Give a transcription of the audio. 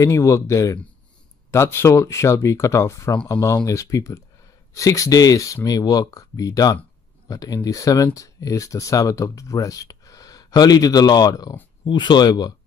Any work therein, that soul shall be cut off from among his people. 6 days may work be done, but in the seventh is the Sabbath of rest, holy to the Lord. Whosoever